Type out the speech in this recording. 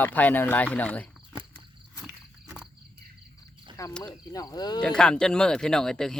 ອະໄພນຳຫຼາຍພີ່น้องเอ้ย ค่ำมืดพี่น้องเอ้ย จนค่ำจนมืดพี่น้องเอ้ย ตึก